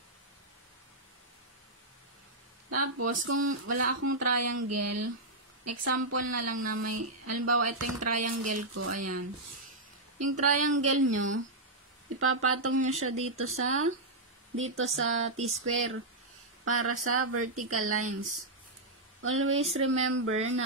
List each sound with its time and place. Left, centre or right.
2.7 s speech: right
19.2 s speech: right